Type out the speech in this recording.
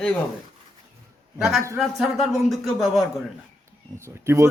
এইভাবে ডাকাতরা ছাড়া তার বন্দুক কেউ ব্যবহার করে না। আচ্ছা, কি বল?